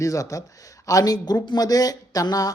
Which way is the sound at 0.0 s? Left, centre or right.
Left.